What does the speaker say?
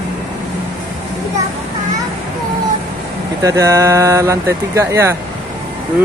Tidak, aku takut. Kita ada lantai 3 ya.